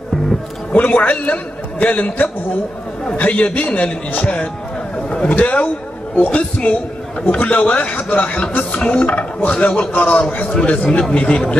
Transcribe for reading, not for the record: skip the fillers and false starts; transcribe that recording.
والمعلم قال انتبهوا هيا بينا للإنشاد. بداوا وقسموا، وكل واحد راح لقسمه وخذاو القرار وحسموا لازم نبني ذي البلاد.